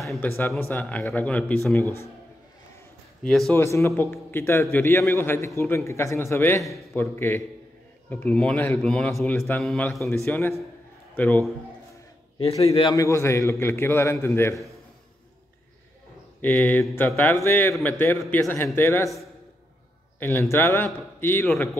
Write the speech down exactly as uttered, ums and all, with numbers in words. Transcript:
Empezarnos a agarrar con el piso, amigos. Y eso es una poquita de teoría, amigos. Ahí disculpen que casi no se ve porque los plumones, el plumón azul está en malas condiciones, pero es la idea, amigos, de lo que les quiero dar a entender. Eh, tratar de meter piezas enteras en la entrada y los recortes.